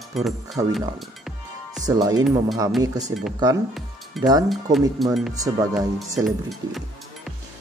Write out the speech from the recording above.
perkahwinan, selain memahami kesibukan dan komitmen sebagai selebriti.